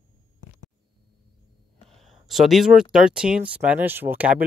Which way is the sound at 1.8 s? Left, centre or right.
Centre.